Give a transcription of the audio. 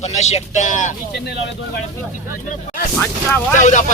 50 एकटा. 14.